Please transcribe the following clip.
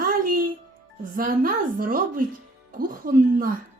Далі за нас зробить кухонна.